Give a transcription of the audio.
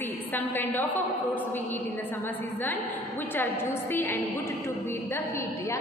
See, some kind of fruits we eat in the summer season which are juicy and good to beat the heat.